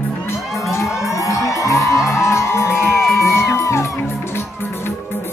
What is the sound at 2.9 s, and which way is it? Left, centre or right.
Music, centre.